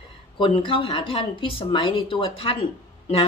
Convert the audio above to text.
คนเข้าหาท่านพิสมัยในตัวท่านนะ